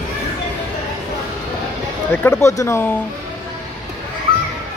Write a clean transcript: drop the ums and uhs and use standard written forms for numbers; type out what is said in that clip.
ఎక్కడ పోతున్నావు?